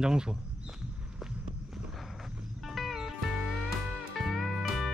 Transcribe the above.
장소.